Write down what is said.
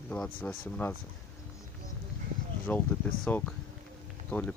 20:18. Желтый песок, то ли.